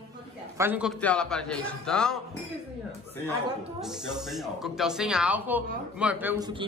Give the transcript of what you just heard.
Faz um coquetel lá pra gente, então. Sem álcool. Coquetel sem álcool. Coquetel sem álcool. Amor, pega um suquinho.